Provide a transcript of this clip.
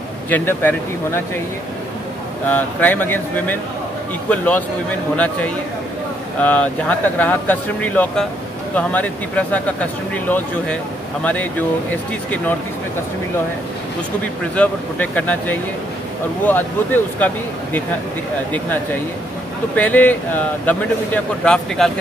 Gender parity होना चाहिए, crime against women, equal laws for women होना चाहिए। जहाँ तक रहा कस्टमरी लॉ का, तो हमारे तिपरासा का कस्टमरी लॉ जो है, हमारे जो एसटीज़ के नॉर्थ ईस्ट में कस्टमरी लॉ है, उसको भी प्रिजर्व और प्रोटेक्ट करना चाहिए और वो अद्भुत है, उसका भी देखना चाहिए। तो पहले Government of India को ड्राफ्ट निकाल के